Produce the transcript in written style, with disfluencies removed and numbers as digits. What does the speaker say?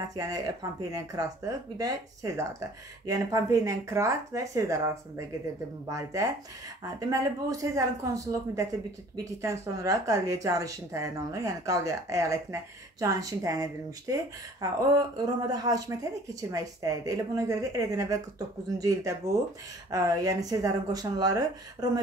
Yəni Pompey ilə Krasdır, bir də Sezardır. Yəni Pompey ilə Kras və Sezar arasında gedirdi mübarizə. Deməli bu Sezarın konsulluq müddəti bitdikdən sonra Qalliya canişin təyin olunur. Yəni Qalliya əyalətinə canişin təyin edilmişdi. O Romada hakimiyyətə də keçirmək istəyirdi. Elə buna görə də eradan əvvəl 49-cu ildə bu, yəni Sezarın qoşunları Roma.